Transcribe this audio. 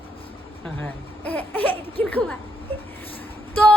হ্যাঁ। এটা কিরকম হয়? তো।